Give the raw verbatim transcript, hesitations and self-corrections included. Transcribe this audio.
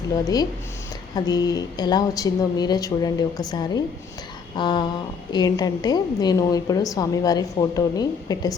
అది అది ఎలా వచ్చిందో మీరే చూడండి ఒకసారి. ఏంటంటే నేను ఇప్పుడు స్వామివారి ఫోటోని పెట్టేసి.